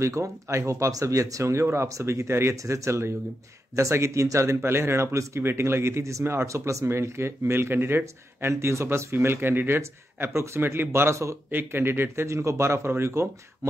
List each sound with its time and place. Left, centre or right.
0.0 s speech: right